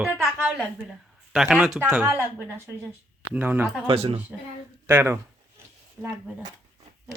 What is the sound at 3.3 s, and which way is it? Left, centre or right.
Speech, right.